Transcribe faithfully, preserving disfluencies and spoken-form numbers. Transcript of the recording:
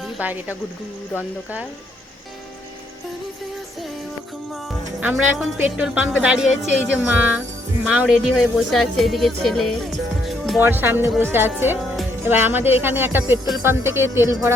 বাইরেটা গুটগুট অন্ধকার। আমরা এখন পেট্রোল পাম্পে দাঁড়িয়ে আছি। এই যে মা, মাও রেডি হয়ে বসে আছে, এদিকে ছেলে, বর সামনে বসে আছে। এবার আমাদের এখানে একটা পেট্রোল পাম্প থেকে তেল ভরা।